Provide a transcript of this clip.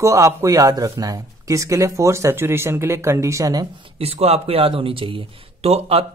आपको याद रखना है, किसके लिए, फॉर सैचुरेशन के लिए कंडीशन है, इसको आपको याद होनी चाहिए। तो अब।